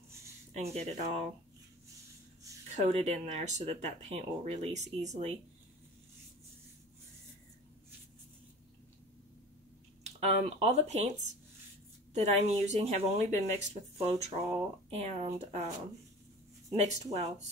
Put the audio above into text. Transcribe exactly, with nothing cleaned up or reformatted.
And get it all coated in there so that that paint will release easily. Um, all the paints that I'm using have only been mixed with Floetrol and um, mixed well.